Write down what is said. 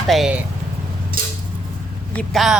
แต่29